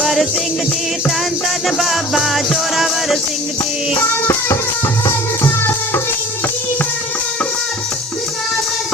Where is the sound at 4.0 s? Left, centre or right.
Left.